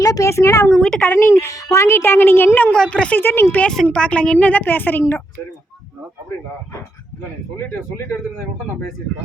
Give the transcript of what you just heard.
பேசுங்க. ஏன்னா அவங்க வீட்டு கடன் நீங்கள் வாங்கிட்டாங்க. நீங்கள் என்ன உங்கள் ப்ரொசீஜர் நீங்கள் பேசுங்க, பார்க்கலாங்க. என்ன தான் பேசுகிறீங்களோ. சரிம்மா, அப்படிங்களா? இல்லை, நீங்கள் சொல்லிட்டு எடுத்துருந்தா கூட நான் பேசியிருப்பேன்.